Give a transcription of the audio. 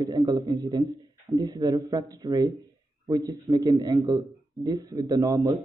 Angle of incidence, and this is a refracted ray which is making angle this with the normal.